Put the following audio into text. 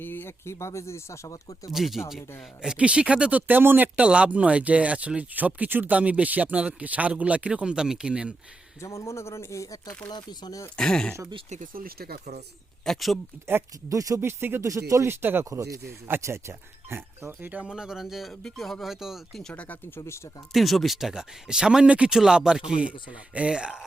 একইভাবে যদি চাষাবাদ করতে পারে জি। কৃষিখাতে তো তেমন একটা লাভ নয় যে আসলে সবকিছুর দামই বেশি। আপনারা সারগুলা কিরকম দামে কিনেন? যেমন মনে করেন এই একটা কলা পিছনে 220 থেকে 40 টাকা খরচ। 220 থেকে 240 টাকা খরচ। জি। আচ্ছা আচ্ছা, হ্যাঁ। তো এটা মনে করেন যে বিক্রি হবে হয়তো 300 টাকা, 320 টাকা। 320 টাকা, সামান্য কিছু লাভ আর কি। সামান্য কিছু লাভ।